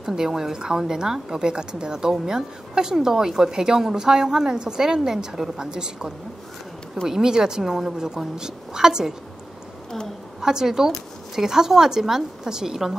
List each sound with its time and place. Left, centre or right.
0.0 s a woman's voice: centre
10.4 s a woman's voice: centre